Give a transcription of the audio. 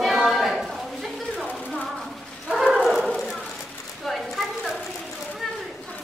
언제 끝나, 엄마? 좋아, 이제 사진가 선생님도 하나 둘.